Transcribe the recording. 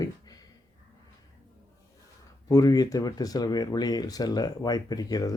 பூர்வீகத்தை விட்டு சில பேர் வெளியே செல்ல வாய்ப்பிருக்கிறது.